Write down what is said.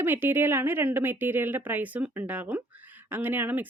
മെറ്റീരിയലാണ്, രണ്ട് മെറ്റീരിയലിന്റെ പ്രൈസും ഉണ്ടാകും. അങ്ങനെയാണ് മിക്സ്.